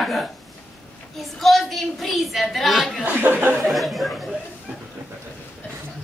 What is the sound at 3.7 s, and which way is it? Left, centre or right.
Speech, centre.